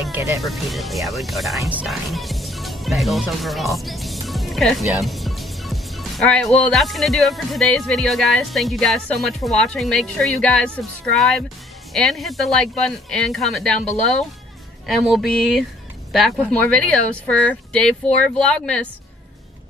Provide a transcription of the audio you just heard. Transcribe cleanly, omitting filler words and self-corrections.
Get it repeatedly, I would go to Einstein Bagels overall. Okay. Yeah. All right, well, that's gonna do it for today's video, guys. Thank you guys so much for watching. Make sure you guys subscribe and hit the like button and comment down below. And we'll be back with more videos for day 4 of Vlogmas.